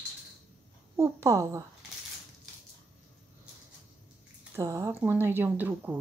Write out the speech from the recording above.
Упала. Так, мы найдем другую.